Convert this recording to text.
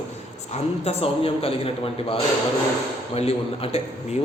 అంత సౌమ్యం కలిగినటువంటి వారు ఎవరు మళ్ళీ ఉన్న అంటే మేము.